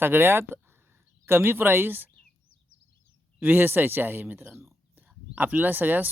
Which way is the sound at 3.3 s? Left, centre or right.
Right.